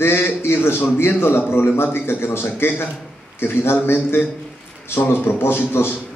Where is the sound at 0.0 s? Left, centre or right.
Left.